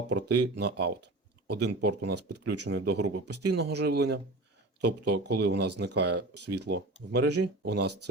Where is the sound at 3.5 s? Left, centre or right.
Right.